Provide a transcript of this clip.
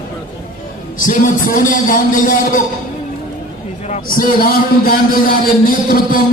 శ్రీమతి సోనియా గాంధీ గారు, శ్రీ రాహుల్ గాంధీ గారి నేతృత్వంలో.